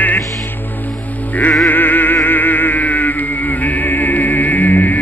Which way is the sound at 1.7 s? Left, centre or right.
Left.